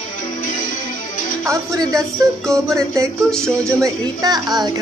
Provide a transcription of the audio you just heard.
溢れ出すこぼれてく少女めいた。